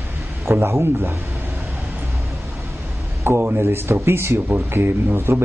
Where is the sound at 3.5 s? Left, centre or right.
Right.